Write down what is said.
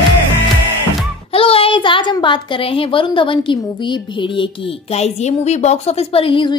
Hello guys, आज हम बात कर रहे हैं वरुण धवन की मूवी भेड़िए की। गाइस, ये movie box office पर रिलीज हुई।